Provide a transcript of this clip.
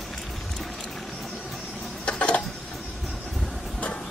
(no speech)